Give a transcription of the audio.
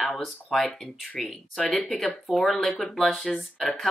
I was quite intrigued. So I did pick up 4 liquid blushes, but a